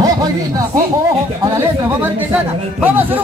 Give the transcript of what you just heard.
Ojo, Aidita, ojo, ojo, a la letra, vamos a ver quién gana. Vamos a hacer.